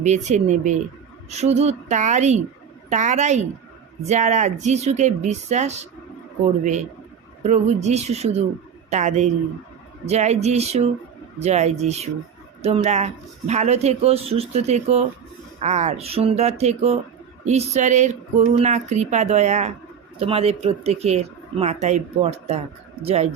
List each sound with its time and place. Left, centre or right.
0.0 s speech: right
7.4 s speech: right